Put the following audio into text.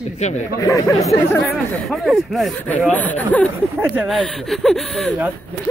カメラ。違いますよ。カメラじゃないです。これは。カメラじゃないですよ。これや。